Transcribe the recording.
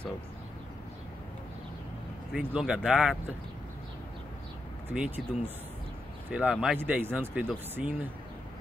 Pessoal. Cliente de longa data, cliente de uns, sei lá, mais de 10 anos, cliente da oficina.